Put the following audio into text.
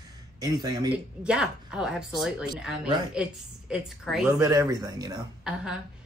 Anything. I mean, yeah. Oh, absolutely. I mean, right. It's crazy. A little bit of everything, you know. Uh-huh.